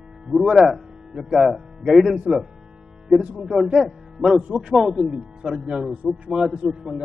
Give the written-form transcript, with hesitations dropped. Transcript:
గురువుల యొక్క గైడెన్స్లో తెలుసుకుంటూ ఉంటే మనం సూక్ష్మం అవుతుంది స్వరజ్ఞానం, సూక్ష్మాతి సూక్ష్మంగా.